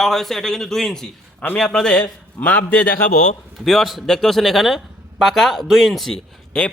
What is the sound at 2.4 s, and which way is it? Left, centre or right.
Speech, left.